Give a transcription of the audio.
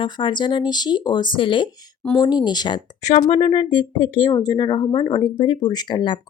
ফারজানা নিশি ও ছেলে মনি নিশাত। সম্মাননার দিক থেকে অঞ্জনা রহমান অনেকবারই পুরস্কার লাভ।